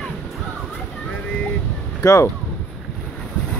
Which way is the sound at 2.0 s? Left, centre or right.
Left.